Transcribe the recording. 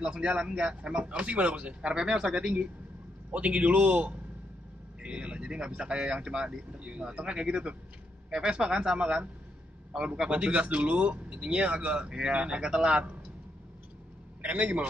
Langsung jalan, enggak. Emang Harusnya gimana harusnya? RPM-nya harus agak tinggi. Oh, tinggi dulu. Iya, jadi nggak bisa kayak yang cuma di atau nggak kayak gitu tuh. Kayak Vespa kan sama kan. Kalau buka Berarti gas dulu, intinya agak iya, agak telat. Remnya gimana?